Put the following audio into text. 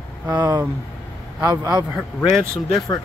I've read some different